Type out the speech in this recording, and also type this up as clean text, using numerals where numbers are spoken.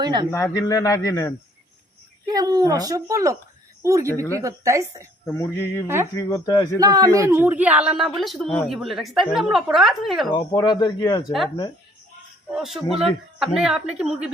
না। না কিনলে না কিনেন। কেমন অসভ্য লোক, মুরগি বিক্রি করতে আইছে। তো মুরগি কি বিক্রি করতে আসে তো কি না, আমি হয়েছে? মুরগি আলা না বলে শুধু মুরগি বলে রাখছি, তাই বলে আমার অপরাধ হয়ে গেল? অপরাধের কি আছে? আপনি অসভ্য লোক। আপনি কি মুরগি?